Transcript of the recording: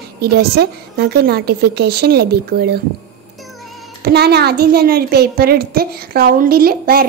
Videos നിങ്ങൾക്ക് notification ലഭിക്കുകയുള്ളൂ. അപ്പം ഞാൻ ആദ്യം തന്നെ ഒരു പേപ്പർ എടുത്ത് റൗണ്ടിൽ.